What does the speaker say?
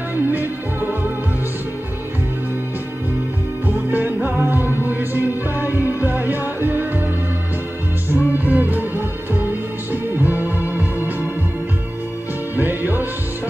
Nyt pois. Kuten aamuisin päivä ja yö suutelevat toisiaan. Me jossain.